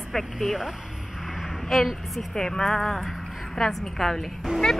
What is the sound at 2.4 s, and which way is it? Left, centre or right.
Speech, centre.